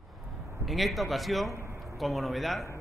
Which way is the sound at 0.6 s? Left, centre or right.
Centre.